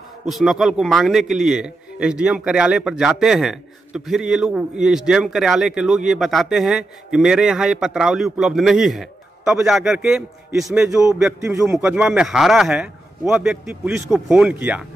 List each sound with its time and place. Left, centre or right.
0.3 s a man's voice: centre